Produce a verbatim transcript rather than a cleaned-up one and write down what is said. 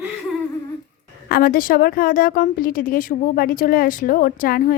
আমাদের সবার খাওয়া দাওয়া কমপ্লিট। এদিকে শুভ বাড়ি চলে আসলো, ওর চান হয়ে।